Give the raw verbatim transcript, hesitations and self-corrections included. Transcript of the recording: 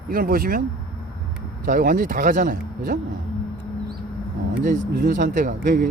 이걸 보시면, 자, 이거 완전히 다 가잖아요. 그죠? 어. 어, 완전히 누준 상태가. 그